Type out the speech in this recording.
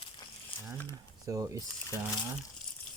Yan. So, isa.